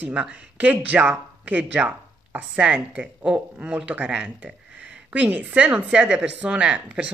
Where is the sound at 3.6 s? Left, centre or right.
Right.